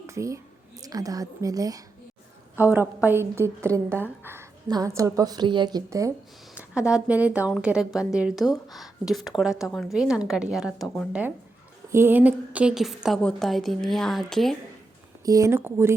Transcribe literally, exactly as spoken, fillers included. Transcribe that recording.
ಅದಾದಮೇಲೆ ಅವರಪ್ಪ ಇದ್ದಿದ್ದರಿಂದ ನಾನು ಸ್ವಲ್ಪ ಫ್ರೀಯಾಗಿದ್ದೆ. ಅದಾದಮೇಲೆ ದಾವಣಗೆರೆಗೆ ಬಂದಿಳಿದು ಗಿಫ್ಟ್ ಕೂಡ ತೊಗೊಂಡ್ವಿ. ನಾನು ಗಡಿಯಾರ ತೊಗೊಂಡೆ. ಏನಕ್ಕೆ ಗಿಫ್ಟ್ ತಗೋತಾ ಇದ್ದೀನಿ, ಹಾಗೆ ಏನಕ್ಕೆ ಊರಿಗೆ.